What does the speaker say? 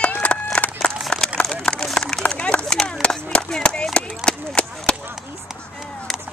Got you some this weekend, baby.